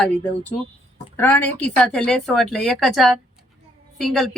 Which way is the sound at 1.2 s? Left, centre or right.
Centre.